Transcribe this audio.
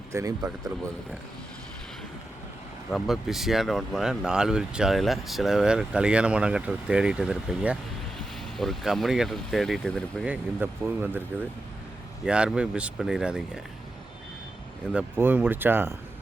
தனியும் பக்கத்தில் போகுதுங்க. ரொம்ப பிஸியான ரோட். 4 வழிச்சாலையில் சில பேர் கல்யாண மடம் கட்டுறது தேடிட்டு இருந்திருப்பீங்க, ஒரு கம்பெனி கட்டுறது தேடிட்டு இருந்திருப்பீங்க. இந்த பூமி வந்திருக்குது, யாருமே மிஸ் பண்ணிடாதீங்க. இந்த பூமி முடித்தா.